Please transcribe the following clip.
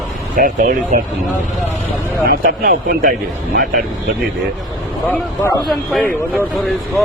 Sir, ತಗೊಳ್ಳಿ sir. ನಾವು ತಪ್ಪನ್ನ ಒಪ್ಕೊಂತಾ ಇದ್ದೀವಿ, ಮಾತಾಡ್ಬಿಟ್ಟು ಬಂದಿದ್ದೀವಿ. 1500. 1,500 ಇಸ್ಕೋ.